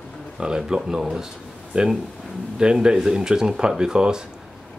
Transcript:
Like blocked nose. Then that is the interesting part because